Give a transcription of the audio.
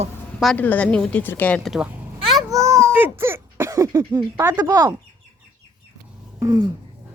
பாட்டிலில் தண்ணி ஊற்றி வச்சுருக்கேன், எடுத்துகிட்டு வா. பிச்சு பார்த்து போ.